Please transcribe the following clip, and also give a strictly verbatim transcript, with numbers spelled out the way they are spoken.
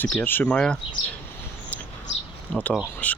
Pierwszego maja. Oto.